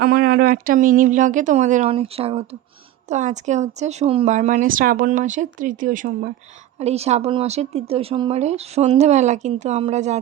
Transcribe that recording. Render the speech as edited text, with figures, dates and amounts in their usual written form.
আমার আরও একটা মিনি ব্লগে তোমাদের অনেক স্বাগত। তো আজকে হচ্ছে সোমবার, মানে শ্রাবণ মাসের তৃতীয় সোমবার। আর এই শ্রাবণ মাসের তৃতীয় সোমবারে সন্ধেবেলা কিন্তু আমরা।